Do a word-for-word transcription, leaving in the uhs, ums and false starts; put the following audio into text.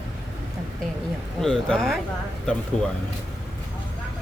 ตำแตงอีหยัง เออตำตำถั่วนะครับ